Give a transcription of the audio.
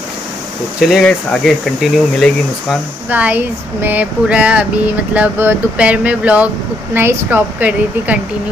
तो चलिए गाइस आगे कंटिन्यू मिलेगी मुस्कान। गाइस मैं पूरा अभी मतलब दोपहर में व्लॉग उतना ही स्टॉप कर रही थी, कंटिन्यू।